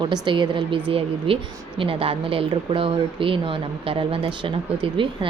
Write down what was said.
Photos ತೆಗಿಯೋದ್ರಲ್ಲಿ ಬ್ಯುಸಿಯಾಗಿದ್ವಿ. ಇನ್ನು ಅದಾದಮೇಲೆ ಎಲ್ಲರೂ ಕೂಡ ಹೊರಟ್ವಿ. ಇನ್ನು ನಮ್ಮ ಕಾರಲ್ಲಿ ಒಂದಷ್ಟು ಜನ ಕೂತಿದ್ವಿ.